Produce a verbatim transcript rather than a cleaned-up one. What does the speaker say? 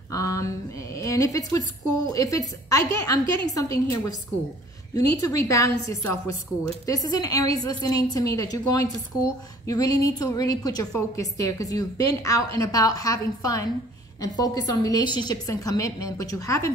Um, and if it's with school, if it's, I get, I'm getting something here with school. You need to rebalance yourself with school. If this is an Aries listening to me that you're going to school, you really need to really put your focus there, because you've been out and about having fun and focus on relationships and commitment, but you haven't